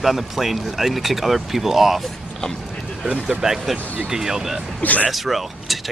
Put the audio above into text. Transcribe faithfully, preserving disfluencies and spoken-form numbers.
On the plane, I need to kick other people off. Um, they're, they're back there, you get yelled at. Last row.